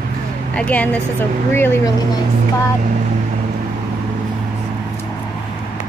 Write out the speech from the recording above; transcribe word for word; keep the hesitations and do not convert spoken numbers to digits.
Again, this is a really, really nice spot.